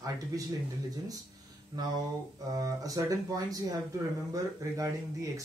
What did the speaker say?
Artificial intelligence. Now, a certain points you have to remember regarding the